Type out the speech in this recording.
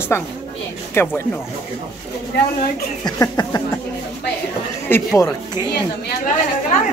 Están? Bien. Qué bueno. ¿Y por qué?